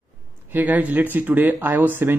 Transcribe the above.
Hey guys, let's see today iOS 7.